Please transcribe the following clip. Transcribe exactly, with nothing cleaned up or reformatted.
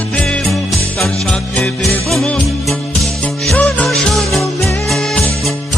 দেব, তার সাথে দেব মন। শোনো শোনো মেয়ে।